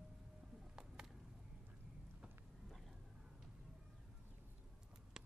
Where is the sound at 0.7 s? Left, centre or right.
Centre.